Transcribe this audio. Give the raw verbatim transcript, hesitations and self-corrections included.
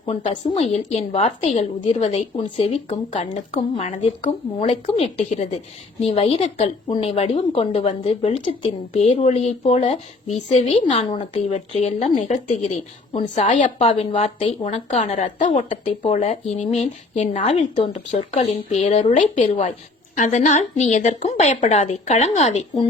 உன் பசுமையில் என் வார்த்தைகள் உதிர்வதை உன் செவிக்கும் கண்ணுக்கும் மனதிற்கும் மூளைக்கும் எட்டுகிறது. நீ வைரக்கல். உன்னை வடிவம் கொண்டு வந்து வெளிச்சத்தின் பேரொளியைப் போல வீசவே நான் உனக்கு இவற்றையெல்லாம் நிகழ்த்துகிறேன். உன் சாய் அப்பாவின் வார்த்தை உனக்கான இரத்த ஓட்டத்தைப் போல இனிமேல் என் நாவில் தோன்றும் சொற்களின் பேரருளை பெறுவாய். அதனால் நீ எதற்கும் பயப்படாதே, கலங்காதே. உன்.